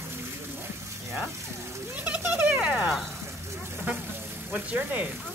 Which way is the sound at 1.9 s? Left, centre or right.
Centre.